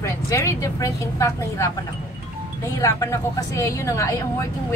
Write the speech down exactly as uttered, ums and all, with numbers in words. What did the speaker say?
Very different. In fact, nahirapan ako. Nahirapan ako kasi yun na nga, I am working with